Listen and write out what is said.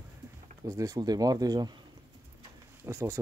Sunt destul de mari deja. Asta o să